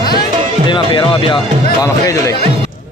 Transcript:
قیمه پیرا بیا بامخیلو لے۔